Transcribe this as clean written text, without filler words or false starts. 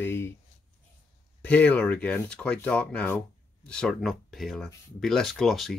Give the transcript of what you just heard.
Be paler again. It's quite dark now. Sorry, not paler. Be less glossy.